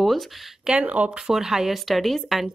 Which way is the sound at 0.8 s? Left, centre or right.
Right.